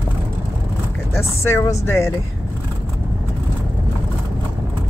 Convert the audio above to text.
Okay, that's Sarah's daddy.